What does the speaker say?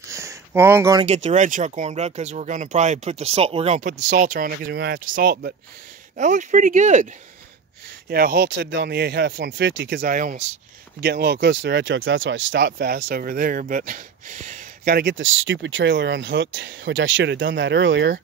Well, I'm going to get the red truck warmed up because we're going to probably put the salt. We're going to put the salter on it because we might have to salt, but that looks pretty good. Yeah, I halted on the F-150 because I almost getting a little close to the red truck, so that's why I stopped fast over there. But got to get this stupid trailer unhooked, which I should have done that earlier.